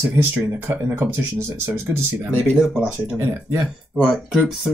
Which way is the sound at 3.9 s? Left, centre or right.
Centre.